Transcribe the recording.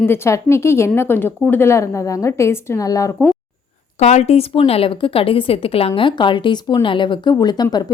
இந்த சட்னிக்கு எண்ணெய் கொஞ்சம் கூடுதலாக இருந்தால் தாங்க டேஸ்ட்டு நல்லாயிருக்கும். 1/4 டீஸ்பூன் அளவுக்கு கடுகு சேர்த்துக்கலாங்க. 1/4 டீஸ்பூன் அளவுக்கு உளுத்தம் பருப்பு.